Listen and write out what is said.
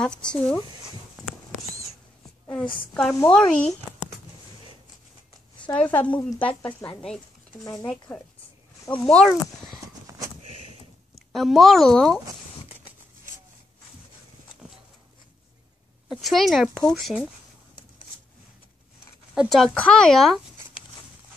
Have two. Skarmory. Sorry if I'm moving back, but my neck hurts. A Morlo. A trainer potion. A Jakaya.